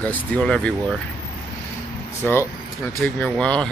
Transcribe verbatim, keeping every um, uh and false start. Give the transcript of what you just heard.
Got steel everywhere. So it's gonna take me a while.